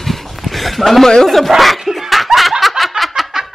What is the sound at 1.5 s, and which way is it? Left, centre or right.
Speech, centre.